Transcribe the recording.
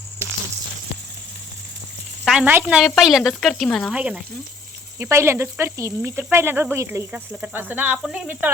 काय माहित नाही, मी पहिल्यांदाच करते म्हणा, हाय का नाही? मी पहिल्यांदाच करते, मी तर पहिल्यांदाच बघितलं की कसलं करताना. असं ना, आपण नेहमी.